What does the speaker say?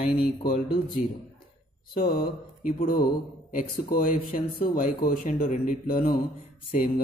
9 equal to 0. So ఇప్పుడు X coefficients, why coefficient రెండిట్లోనూ సేమ్గా.